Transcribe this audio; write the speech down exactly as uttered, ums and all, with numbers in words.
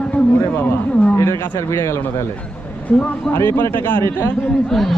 ওরে বাবা, এটার কাছে আর ভিড়ে গেল না তাহলে। আর এপারে টাকা আর এটা।